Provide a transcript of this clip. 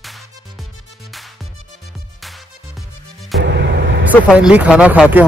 So finally खाना खा के।